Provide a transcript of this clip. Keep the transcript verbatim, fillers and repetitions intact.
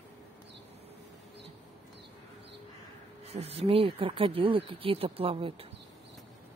Змеи, крокодилы какие-то плавают.